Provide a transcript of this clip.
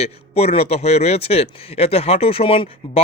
পরিণত হয়ে রয়েছে। এতে হাঁটু সমান।